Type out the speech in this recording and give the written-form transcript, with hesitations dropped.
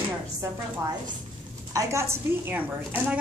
In our separate lives, I got to be Amber, and I